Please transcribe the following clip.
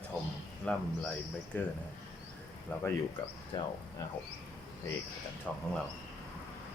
ชมล่ำไรไบเกอร์นะฮะ เราก็อยู่กับเจ้า R6 พระเอกประจำช่องของเรา